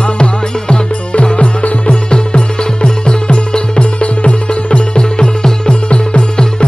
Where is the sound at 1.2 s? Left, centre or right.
Left.